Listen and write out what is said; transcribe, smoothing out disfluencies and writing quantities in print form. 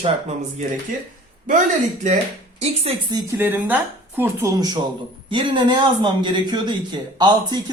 Çarpmamız gerekir. Böylelikle x eksi 2'lerimden kurtulmuş oldum. Yerine ne yazmam gerekiyordu? 2. 6 2.